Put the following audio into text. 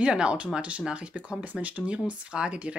Wieder eine automatische Nachricht bekommen, dass meine Stornierungsfrage direkt